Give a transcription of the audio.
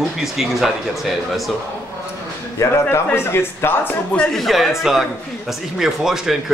Groupies gegenseitig erzählen, weißt du? Ja, dazu muss ich ja jetzt sagen, dass ich mir vorstellen könnte,